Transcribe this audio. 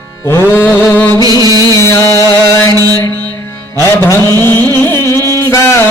ओवी आणि अभंगा.